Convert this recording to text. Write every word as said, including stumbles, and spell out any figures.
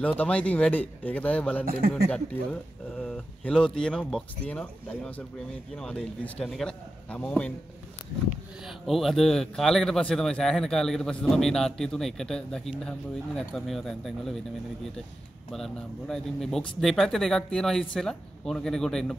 Hello තමයි ඉතින් වැඩේ. ඒක තමයි බලන්න එන්න ඕනේ කට්ටියව. හෙලෝ තියෙනවා, බොක්ස් තියෙනවා, ඩයිනෝසර් ප්‍රේමයේ තියෙනවා. අද එල්ෆින්ස්ටන් එකට හැමෝම එන්න. ඔව්, අද කාලයකට පස්සේ තමයි, සෑහෙන කාලයකට පස්සේ තමයි මේ නාට්‍ය තුන එකට දකින්න හම්බ වෙන්නේ. නැත්තම් මේවා තැන් තැන් වල වෙන වෙන විදියට බලන්න හම්බ වුණා. ඉතින් මේ බොක්ස් දෙපැත්තේ දෙකක් තියෙනවා හිස් වෙලා, ඕන කෙනෙකුට එන්න.